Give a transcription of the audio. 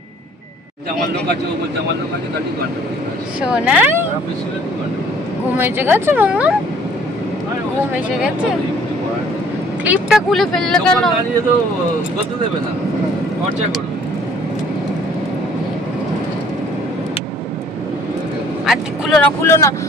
আমার লোক আছে, ও বলছে আমার লোক আছে, খালি গন্ডগোল। সোনাই ঘুম এসে গেছে মাম্মা, ঘুম এসে গেছে। ক্লিপটা খুলে ফেললে কেন? দাঁড়িয়ে তো করতে দেবে না, খরচা করবে। আর খুলো না, খুলো না।